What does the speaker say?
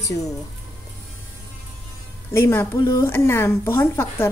56. Pohon faktor.